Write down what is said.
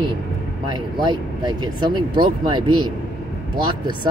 My light, like something broke my beam, blocked the sun.